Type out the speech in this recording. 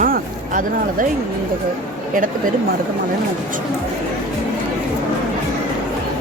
அதனால தான் இந்த இடத்து பேர் மருதமலைன்னு வந்துச்சு.